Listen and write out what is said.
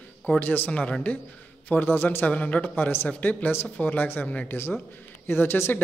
Quote చేస్తున్నారండి. 4,700 per SFT plus 4 lakhs amenities. ఇది వచ్చేసి.